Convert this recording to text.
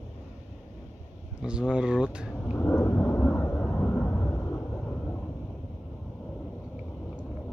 Разворот.